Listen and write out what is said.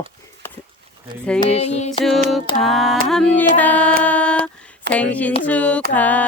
생일 축하합니다. 생신 축하.